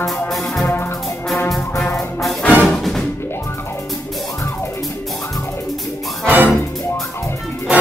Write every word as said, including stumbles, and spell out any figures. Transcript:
(no speech)